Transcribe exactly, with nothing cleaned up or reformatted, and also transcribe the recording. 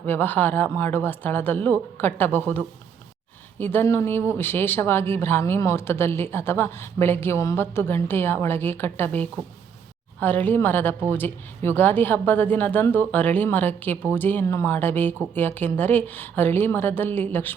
ವ್ಯವಹಾರ ಮಾಡುವ ಸ್ಥಳದಲ್ಲೂ ಕಟ್ಟಬಹುದು. ಇದನ್ನು ನೀವು ವಿಶೇಷವಾಗಿ ಬ್ರಾಹ್ಮಿ ಮುಹೂರ್ತದಲ್ಲಿ ಅಥವಾ ಬೆಳಗ್ಗೆ ಒಂಬತ್ತು ಗಂಟೆಯ ಒಳಗೆ ಕಟ್ಟಬೇಕು. ಅರಳಿ ಮರದ ಪೂಜೆ. ಯುಗಾದಿ ಹಬ್ಬದ ದಿನದಂದು ಅರಳಿ ಮರಕ್ಕೆ ಪೂಜೆಯನ್ನು ಮಾಡಬೇಕು. ಯಾಕೆಂದರೆ ಅರಳಿ ಮರದಲ್ಲಿ ಲಕ್ಷ್ಮೀ.